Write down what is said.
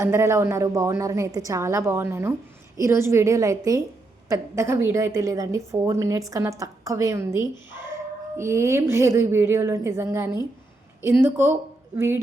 అందరు ఎలా ఉన్నారు? బాగున్నారని అయితే చాలా బాగున్నాను. ఈరోజు వీడియోలో అయితే పెద్దగా వీడియో అయితే లేదండి, 4 మినిట్స్ కన్నా తక్కువే ఉంది. ఏం లేదు ఈ వీడియోలో నిజంగానే. ఎందుకో వీడియో.